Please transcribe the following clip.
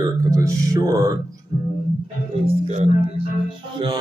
Because it's short. It's got these.